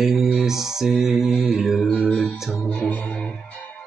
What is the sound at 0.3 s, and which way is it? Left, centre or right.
Mantra, centre.